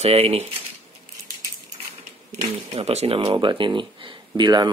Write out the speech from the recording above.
Saya ini apa sih nama obatnya nih?